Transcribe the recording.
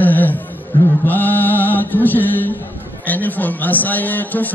Ló bá túnṣe ẹni fọmọ sáyé tó fẹ́.